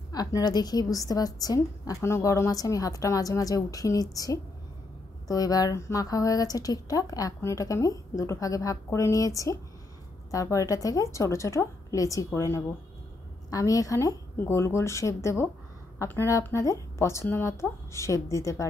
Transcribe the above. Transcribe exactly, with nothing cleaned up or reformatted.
আপনারা দেখেই বুঝতে পারছেন এখনও গরম আছে, আমি হাতটা মাঝে মাঝে উঠিয়ে নিচ্ছি। তো এবার মাখা হয়ে গেছে ঠিকঠাক। এখন এটাকে আমি দুটো ভাগে ভাগ করে নিয়েছি। তারপর এটা থেকে ছোট ছোট লেচি করে নেব। আমি এখানে গোল গোল শেপ দেব, আপনারা আপনাদের পছন্দ মতো শেপ দিতে পারেন।